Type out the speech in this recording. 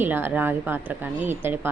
ఇలా రాగి పాత్ర కానీ ఇత్తడి.